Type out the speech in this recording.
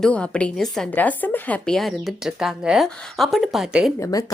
அப்படின்னு சந்திரா செம்ம ஹாப்பியா இருந்துட்டு இருக்காங்க. அப்படின்னு பார்த்து நம்ம